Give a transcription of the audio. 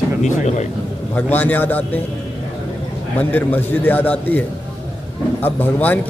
भगवान याद आते हैं, मंदिर मस्जिद याद आती है। अब भगवान की।